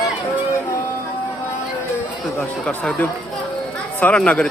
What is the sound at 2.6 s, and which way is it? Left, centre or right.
A man's voice, centre.